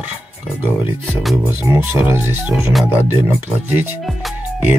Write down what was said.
Как говорится, вывоз мусора здесь тоже надо отдельно платить. И